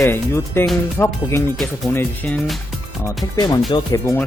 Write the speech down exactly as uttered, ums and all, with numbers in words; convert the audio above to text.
네, 유땡석 고객님께서 보내주신 어, 택배 먼저 개봉을.